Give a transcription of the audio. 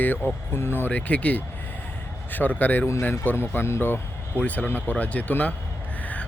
অক্ষুণ্ণ রেখে কি সরকারের উন্নয়ন কর্মকাণ্ড পরিচালনা করা যেত না?